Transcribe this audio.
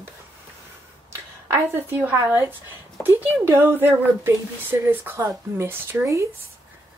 I have a few highlights. Did you know there were Baby-Sitters Club mysteries?